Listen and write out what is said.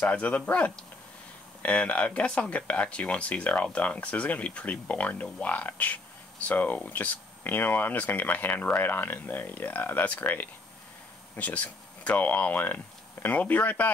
Sides of the bread. And I guess I'll get back to you once these are all done, because this is going to be pretty boring to watch. So just, you know what, I'm just going to get my hand right on in there. Yeah, that's great. Let's just go all in. And we'll be right back.